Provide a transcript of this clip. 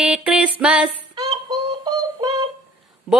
Christmas.